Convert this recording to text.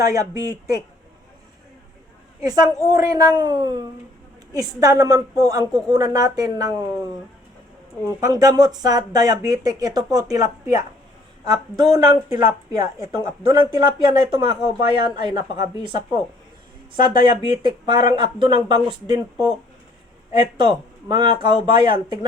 Diabetic. Isang uri ng isda naman po ang kukunan natin ng panggamot sa diabetic. Ito po, tilapia. Apdo ng tilapia. Itong apdo ng tilapia na ito, mga kaubayan, ay napakabisa po sa diabetic. Parang apdo ng bangus din po ito, mga kaubayan. Tignan